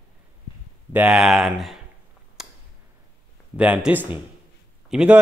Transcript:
than Disney. Even though